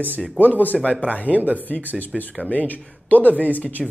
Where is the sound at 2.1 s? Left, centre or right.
Centre.